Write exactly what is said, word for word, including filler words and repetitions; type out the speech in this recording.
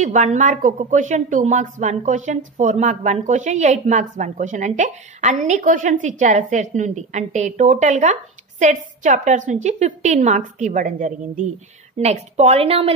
One mark ఒక question, two marks one question, four mark one question, eight marks one question. అంటే అన్ని questions ఇచ్చారు sets నుండి. అంటే టోటల్గా సెట్స్ చాప్టర్స్ నుంచి ఫిఫ్టీన్ మార్క్స్కి ఇవ్వడం జరిగింది. Next polynomial.